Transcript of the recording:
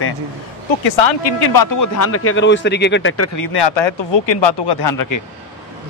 हैं। तो किसान किन किन बातों को ध्यान रखे, अगर वो इस तरीके के ट्रैक्टर खरीदने आता है तो वो किन बातों का ध्यान रखे?